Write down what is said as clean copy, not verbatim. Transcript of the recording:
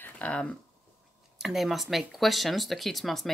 And they must make questions, the kids must make.